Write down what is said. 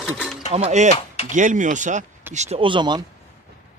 Ama eğer gelmiyorsa işte o zaman.